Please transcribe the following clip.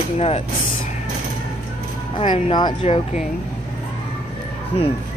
Nuts. I am not joking.